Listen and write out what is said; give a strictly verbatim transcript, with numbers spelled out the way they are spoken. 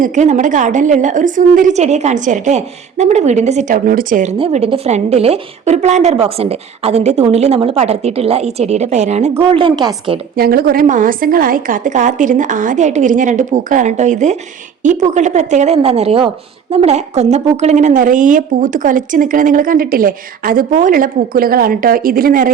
നിങ്ങൾക്ക് നമ്മുടെ ഗാർഡനിലുള്ള ഒരു സുന്ദരി ചെടിയെ കാണിച്ചു തരട്ടെ. നമ്മുടെ വീടിന്റെ സിറ്റ് ഔട്ടിനോട് ചേർന്ന് വീടിന്റെ ഫ്രണ്ടിൽ ഒരു പ്ലാന്റർ ബോക്സ് ഉണ്ട്. അതിന്റെ തൂണിൽ നമ്മൾ പടർത്തിയിട്ടുള്ള ഈ ചെടിയുടെ പേരാണ് ഗോൾഡൻ കാസ്കേഡ്. ഞങ്ങൾ കുറേ മാസങ്ങളായി കാത്ത് കാത്തിരുന്ന് ആദ്യമായിട്ട് വിരിഞ്ഞ രണ്ട് പൂക്കളാണ് കേട്ടോ ഇത്. ഈ പൂക്കളുടെ പ്രത്യേകത എന്താണെന്നറിയോ? നമ്മുടെ കൊന്ന പൂക്കൾ ഇങ്ങനെ നിറയെ പൂത്ത് കൊലച്ച് നിൽക്കണ നിങ്ങൾ കണ്ടിട്ടില്ലേ? അതുപോലുള്ള പൂക്കുലകളാണ് കേട്ടോ ഇതിൽ നിറയെ.